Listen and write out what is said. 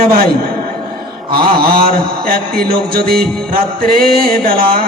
ভাই? আর একটি লোক যদি রাত্রে বেলা।